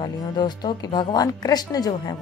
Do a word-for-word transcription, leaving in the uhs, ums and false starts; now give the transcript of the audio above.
वाली हूँ दोस्तों कि भगवान कृष्ण जो हैं।